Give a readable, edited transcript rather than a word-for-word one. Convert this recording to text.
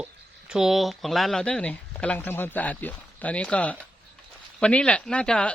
โชว์ของร้านเราเด้อนี่กำลังทำความสะอาดอยู่ ตอนนี้ก็ วันนี้แหละน่าจะ